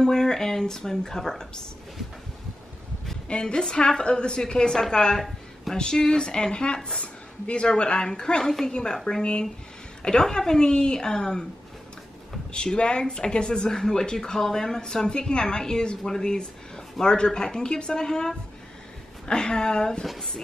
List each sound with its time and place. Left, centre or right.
0.0 s speech: centre
3.3 s a woman's voice: left
12.5 s a woman's voice: left